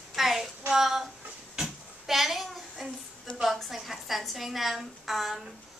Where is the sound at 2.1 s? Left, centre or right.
Centre.